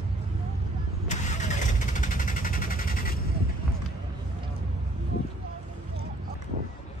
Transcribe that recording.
(no speech)